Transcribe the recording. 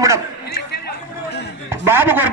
நிமிடம். பாபுக்கு ஒரு.